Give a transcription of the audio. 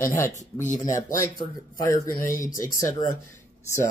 And heck, we even have blank fire grenades, etc. So.